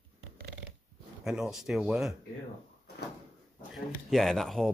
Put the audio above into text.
Depending on what steel were. Yeah, that whole.